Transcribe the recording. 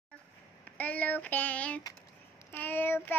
Hello friend. Hello.